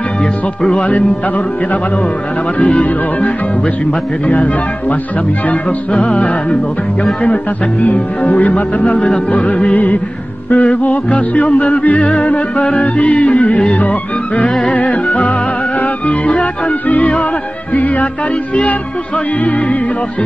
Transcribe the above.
Y el soplo alentador que da valor al abatido. Tu beso inmaterial pasa mi sien rozando, y aunque no estás aquí, muy maternal velas por mí. Evocación del bien perdido, es para ti la canción y acariciar tus oídos.